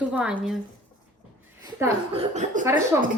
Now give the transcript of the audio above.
Готування. Так, хорошо.